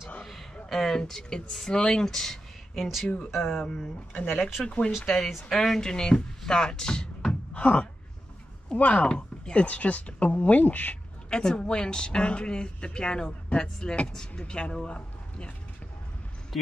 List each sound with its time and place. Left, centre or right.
0.2 s a sound: centre
0.7 s a woman's voice: centre
2.0 s a sound: centre
3.6 s speech: centre
4.1 s speech: left
4.6 s speech: left
5.0 s a woman's voice: centre; by 11.0 s left
11.2 s a woman's voice: left